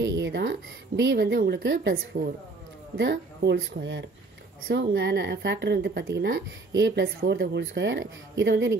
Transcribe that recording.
ஏ தான், பி வந்து உங்களுக்கு plus 4 the whole square. So உங்கள் ஃபேக்டர் வந்து பார்த்தீங்கன்னா a plus 4 the whole square. இதை வந்து நீங்கள்.